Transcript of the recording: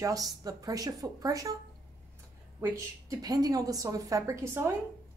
Adjust the pressure foot pressure, which depending on the sort of fabric you're sewing,